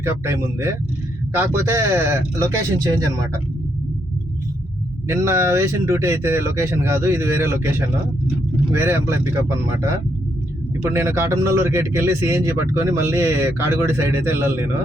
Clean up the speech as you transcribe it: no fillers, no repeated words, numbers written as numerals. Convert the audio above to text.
Pickup time ఉంది. కాకపోతే location change అనమాట. నిన్న వేసిన డ్యూటీ అయితే లొకేషన్ కాదు, ఇది వేరే లొకేషన్, వేరే ఎంప్లాయ్ పికప్ అనమాట. ఇప్పుడు నేను కాటమనల్లూరు గేట్కి వెళ్ళి సిఎన్జి పట్టుకొని మళ్ళీ కాడుగోడి సైడ్ అయితే వెళ్ళాలి నేను.